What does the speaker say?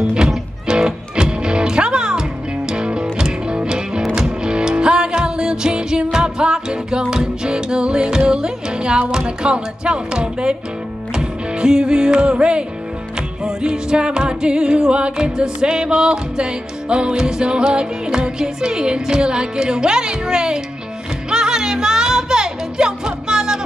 Come on. I got a little change in my pocket going jing-a-ling-a-ling. I want to call the telephone, baby, give you a ring. But each time I do, I get the same old thing. Always no huggy, no kissy until I get a wedding ring. My honey, my baby, don't put my love.